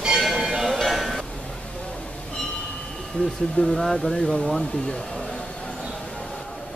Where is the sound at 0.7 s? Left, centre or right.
Centre.